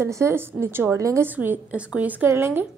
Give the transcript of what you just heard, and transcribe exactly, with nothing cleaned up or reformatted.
तरह से निचोड़ लेंगे, स्क्वीज़ कर लेंगे।